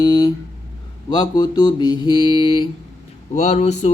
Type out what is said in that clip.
ওয়া কুতুবিহি ওয়া।